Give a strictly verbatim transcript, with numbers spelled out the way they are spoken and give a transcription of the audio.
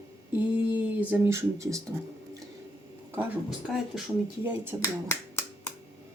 І замішуємо тісто. Покажу, бо скажете, що не ті яйця брала.